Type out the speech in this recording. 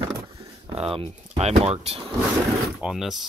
I marked on this.